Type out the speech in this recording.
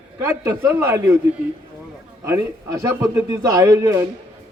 काय टसरला आली होती ती. आणि अशा पद्धतीचं आयोजन.